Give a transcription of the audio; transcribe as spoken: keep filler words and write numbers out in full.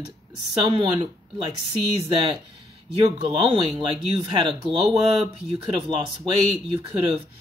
Someone like sees that you're glowing, like you've had a glow up, you could have lost weight, you could have